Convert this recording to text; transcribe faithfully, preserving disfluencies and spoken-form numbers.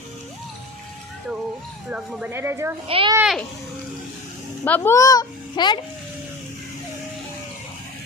તો બ્લોગમાં બને રહેજો. એ બાબુ, હેડ.